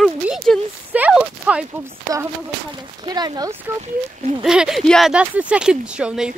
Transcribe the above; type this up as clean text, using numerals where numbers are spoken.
Norwegian cell type of stuff. Can I no scope you? Yeah, that's the second show name.